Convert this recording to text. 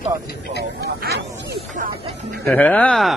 Ja.